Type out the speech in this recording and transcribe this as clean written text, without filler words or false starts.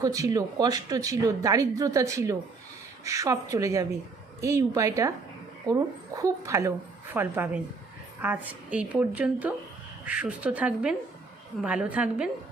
ছিল, কষ্ট ছিল, দারিদ্রতা ছিল, সব চলে যাবে। এই উপায়টা করুন, খুব ভালো ফল পাবেন। আজ এই পর্যন্ত। সুস্থ থাকবেন, ভালো থাকবেন।